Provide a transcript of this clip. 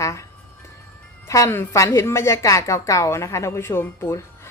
ท่านฝันเห็นบรรยากาศเก่าๆนะคะท่านผู้ชมปู่